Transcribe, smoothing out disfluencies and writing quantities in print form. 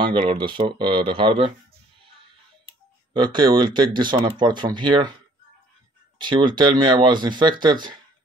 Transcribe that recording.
Dongle or the hardware. Okay, we'll take this one apart from here. He will tell me I was infected.